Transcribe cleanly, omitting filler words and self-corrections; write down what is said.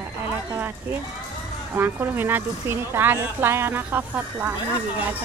آلة تبعتي. طبعا كلهم ينادوا فيني تعالي اطلعي، أنا أخاف اطلع، ماني قاعدة.